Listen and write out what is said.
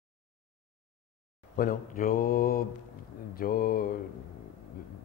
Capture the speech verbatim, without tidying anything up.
Bueno, yo, yo.